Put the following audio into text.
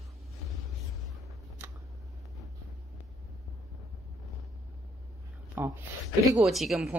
그리고 지금